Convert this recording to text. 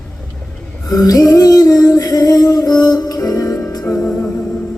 우리는 행복했던.